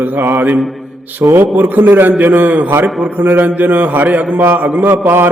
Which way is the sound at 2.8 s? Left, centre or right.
Centre.